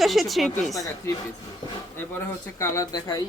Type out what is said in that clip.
3 piece। টাকা 3 পিস। এরপরে হচ্ছে কালার দেখাই।